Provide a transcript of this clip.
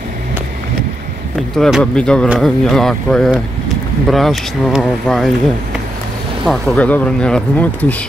I treba biti dobro, jer ako je brašno, ako ga dobro ne razmutiš,